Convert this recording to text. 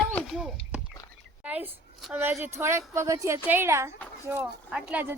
Guys, અમે હજી થોડાક પગથિયા ચડ્યા. જો આટલા જ.